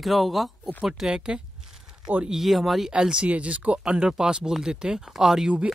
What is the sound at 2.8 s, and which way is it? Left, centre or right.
Speech, centre.